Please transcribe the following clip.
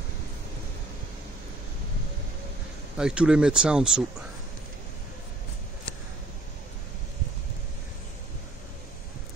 Avec tous les médecins en dessous.